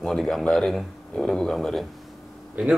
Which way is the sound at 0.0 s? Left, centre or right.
Centre.